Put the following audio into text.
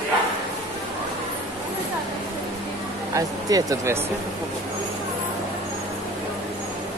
A gdje je to 200?